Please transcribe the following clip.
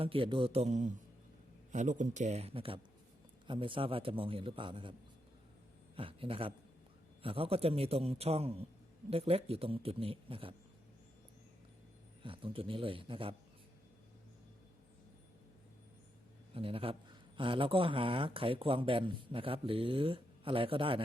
สังเกตดูตรง ลูกกุญแจนะครับ ไม่ทราบว่าจะมองเห็นหรือเปล่านะครับ นี่นะครับ เขาก็จะมีตรงช่องเล็กๆอยู่ตรงจุดนี้นะครับ ตรงจุดนี้เลยนะครับ อันนี้นะครับเราก็หาไขควงแบนนะครับ หรืออะไรก็ได้นะ